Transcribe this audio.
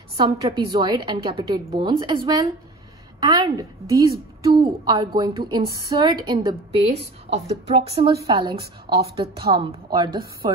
Some trapezoid and capitate bones as well. And these two are going to insert in the base of the proximal phalanx of the thumb or the